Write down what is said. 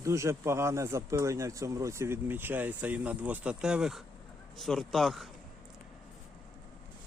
Дуже погане запилення в цьому році відмічається і на двостатевих сортах.